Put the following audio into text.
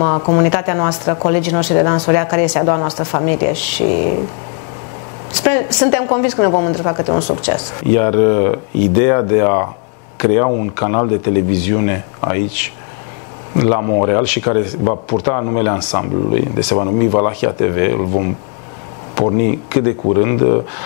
Comunitatea noastră, colegii noștri de dans Horia, care este a doua noastră familie și suntem convinși că ne vom îndrepta către un succes. Iar ideea de a crea un canal de televiziune aici, la Montreal, și care va purta numele ansamblului, deci se va numi Valahia TV, îl vom porni cât de curând.